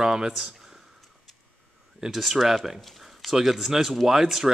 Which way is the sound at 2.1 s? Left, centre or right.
Centre.